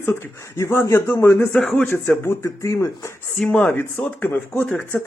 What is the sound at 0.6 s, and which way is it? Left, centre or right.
Speech, left.